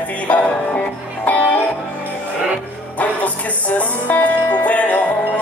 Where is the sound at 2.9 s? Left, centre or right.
Left.